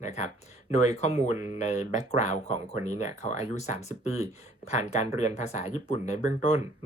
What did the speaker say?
นะครับ โดยข้อมูลใน background ของคนนี้เนี่ยเขาอายุ 30 ปี ผ่านการเรียนภาษาญี่ปุ่นในเบื้องต้น